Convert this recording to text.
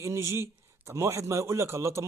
ing. طب ما واحد ما يقول لك الله، طب.